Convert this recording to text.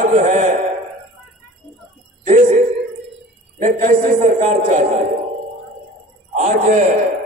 जो है देश में कैसी सरकार चाहिए। आज।